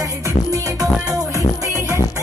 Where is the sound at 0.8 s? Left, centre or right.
Right.